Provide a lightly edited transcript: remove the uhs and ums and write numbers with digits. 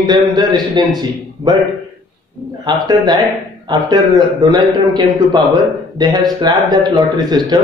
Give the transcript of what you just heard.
Them the residency. But after that, after Donald Trump came to power, they have scrapped that lottery system.